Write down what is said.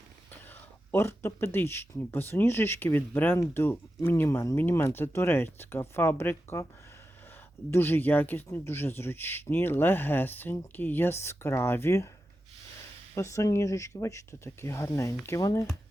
Ортопедичні босоніжечки від бренду Мінімен. Мінімен — це турецька фабрика. Дуже якісні, дуже зручні, легесенькі, яскраві босоніжечки. Бачите, такі гарненькі вони.